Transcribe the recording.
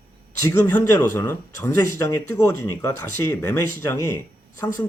지금 현재로서는 전세 시장이 뜨거워지니까 다시 매매 시장이 상승.